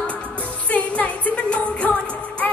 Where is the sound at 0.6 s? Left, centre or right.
Left.